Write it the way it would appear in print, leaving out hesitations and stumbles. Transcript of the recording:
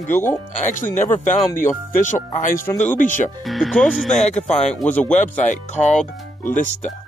Google, I actually never found the official eyes from the Ubi show. The closest thing I could find was a website called Lista.